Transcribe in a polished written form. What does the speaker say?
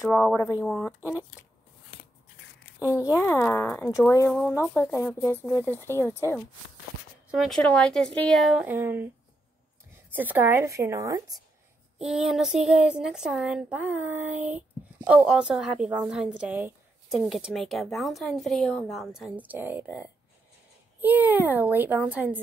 Draw whatever you want in it. And yeah, enjoy your little notebook. I hope you guys enjoyed this video too. So make sure to like this video and subscribe if you're not. And I'll see you guys next time. Bye. Oh, also, happy Valentine's Day. Didn't get to make a Valentine's video on Valentine's Day, but yeah, late Valentine's.